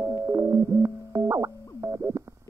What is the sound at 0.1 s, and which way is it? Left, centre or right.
Music, right.